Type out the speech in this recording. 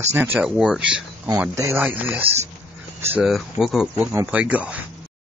Snapchat works on a day like this. So we're gonna play golf.